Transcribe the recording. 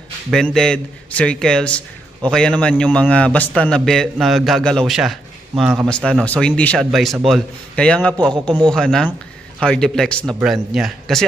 Bended, circles, o kaya naman yung mga basta na gagalaw siya, mga kamasta, no? So hindi siya advisable. Kaya nga po ako kumuha ng Hardiflex na brand niya. Kasi